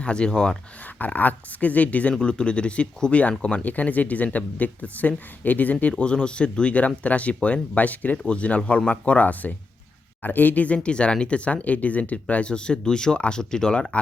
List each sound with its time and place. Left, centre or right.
0.0 s speech: left
0.9 s speech: left
2.2 s speech: left
3.1 s speech: left
3.6 s speech: left
6.0 s speech: left
6.7 s speech: left
8.1 s speech: left
10.2 s speech: left
10.8 s speech: left
11.3 s speech: left
12.5 s speech: left